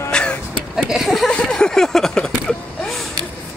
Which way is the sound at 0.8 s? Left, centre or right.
Centre.